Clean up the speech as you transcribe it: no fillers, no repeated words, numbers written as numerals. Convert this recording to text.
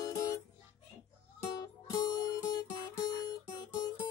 (no speech)